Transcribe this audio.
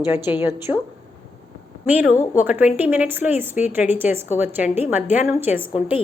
Enjoy చేయొచ్చు. మీరు ఒక 20 మినిట్స్లో ఈ స్వీట్ రెడీ చేసుకోవచ్చండి. మధ్యాహ్నం చేసుకుంటే.